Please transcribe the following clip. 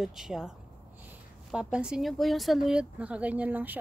Siya. Papansin nyo po yung saluyot, nakaganyan lang siya.